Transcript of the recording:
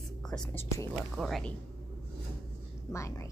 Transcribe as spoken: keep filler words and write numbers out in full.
Christmas tree look already. Mine right.